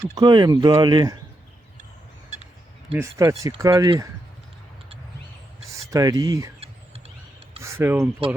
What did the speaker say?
Шукаємо далі. Міста цікаві, старі, все он.